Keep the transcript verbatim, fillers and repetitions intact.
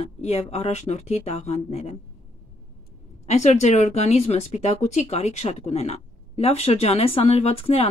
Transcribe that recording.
և առաջնորդի տաղանդները։ Այսօր ձեր օրգանիզմը սպիտակուցի կարիք շատ կունենա։ Լավ շրջան է սանրվածքներ։